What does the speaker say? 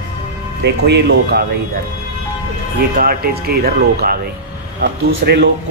देखो ये लॉक आ गई इधर, ये कार्टेज के इधर लॉक आ गई। अब दूसरे लॉक को।